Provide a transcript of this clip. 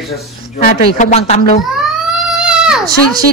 Adri không quan tâm luôn. She